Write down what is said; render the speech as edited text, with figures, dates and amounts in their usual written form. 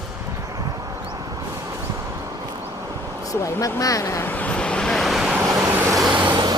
สวยมากๆนะคะสวยมากๆ